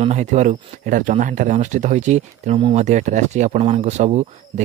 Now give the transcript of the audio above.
ହୋଇଥିବାରୁ ଏଠାରେ ଚନ୍ଦାହାଣ୍ଡିଠାରେ ଅନୁଷ୍ଠିତ ହୋଇଛି। ତେଣୁ ମୁଁ ମଧ୍ୟ ଏଠାରେ ଆସିଛି ଆପଣମାନଙ୍କୁ ସବୁ।